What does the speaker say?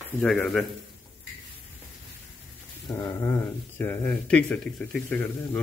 जय कर दे। हाँ हाँ, जय, ठीक से ठीक से ठीक से कर दे।